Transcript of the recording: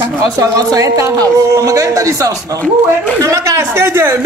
Also enter house. Amaka, enter this house now. Amaka, stay there.